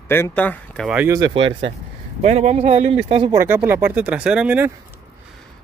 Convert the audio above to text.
70 caballos de fuerza. Bueno, vamos a darle un vistazo por acá por la parte trasera, miren.